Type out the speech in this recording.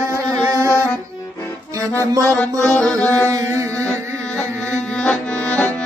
Inima măi.